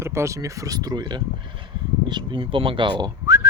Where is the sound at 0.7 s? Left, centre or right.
Right.